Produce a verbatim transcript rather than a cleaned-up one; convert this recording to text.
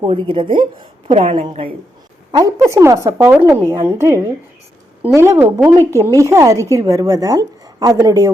கூறுகிறது புராணங்கள். ஐப்பசி மாச பௌர்ணமி அன்று நிலவு பூமிக்கு மிக அருகில் வருவதால் அதனுடைய